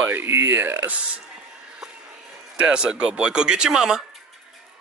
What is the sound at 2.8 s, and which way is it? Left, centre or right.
Speech, right.